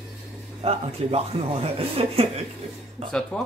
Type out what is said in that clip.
Ah, un clébard, non. C'est à toi?